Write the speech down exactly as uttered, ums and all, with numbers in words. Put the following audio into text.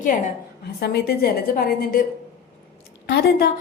ആ സമയത്ത് ജലജ പറയുന്നുണ്ട്, അതെന്താ?